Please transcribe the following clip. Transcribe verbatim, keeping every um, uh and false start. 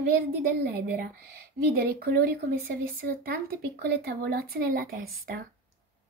Verdi dell'edera. Videro i colori come se avessero tante piccole tavolozze nella testa.